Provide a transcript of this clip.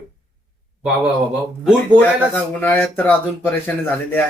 बाबा बाबा, बोलायला आता उन्हाळ्यात तर अजून परेशानी झालेली आहे.